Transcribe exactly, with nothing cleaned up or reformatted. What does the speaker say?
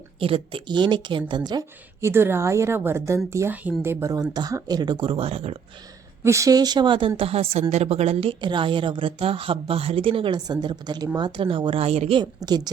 ಇರುತ್ತೆ. ಏನಕ್ಕೆ ಅಂತಂದರೆ ಇದು ರಾಯರ ವರ್ಧಂತಿಯ ಹಿಂದೆ ಬರುವಂತಹ ಎರಡು ಗುರುವಾರಗಳು. ವಿಶೇಷವಾದಂತಹ ಸಂದರ್ಭಗಳಲ್ಲಿ, ರಾಯರ ವ್ರತ, ಹಬ್ಬ ಹರಿದಿನಗಳ ಸಂದರ್ಭದಲ್ಲಿ ಮಾತ್ರ ನಾವು ರಾಯರಿಗೆ ಗೆಜ್ಜೆ.